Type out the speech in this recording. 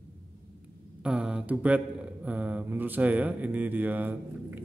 Too bad menurut saya ya, ini dia.